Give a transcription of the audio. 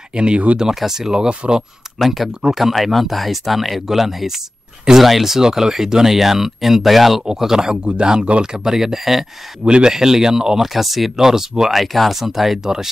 In Yuhuudda markaasi looga furo dhanka dhulkan ay maanta haystaan ee Golan Heights. Israel sidoo kale waxay doonayaan in dagaal uu ka qarxo guud ahaan gobolka Bariga Dhexe, weliba xilligan oo markaasi dhowr usbuuc ay ka harsan tahay doorasho.